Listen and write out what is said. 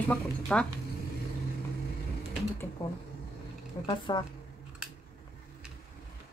Mesma coisa, tá? Ainda tem cola. Vai passar.